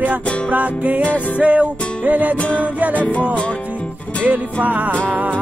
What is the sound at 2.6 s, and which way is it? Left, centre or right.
Music, right.